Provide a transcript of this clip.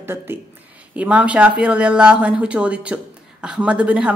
അടുത്തെത്തി. ഇമാം ഷാഫി റളിയല്ലാഹു അൻഹു ചോദിച്ചു, അഹ്മദ് ബിൻ